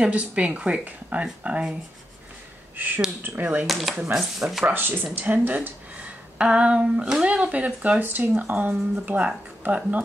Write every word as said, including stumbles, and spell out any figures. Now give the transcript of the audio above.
I'm just being quick. I, I should really use them as the brush is intended. Um, a little bit of ghosting on the black, but not.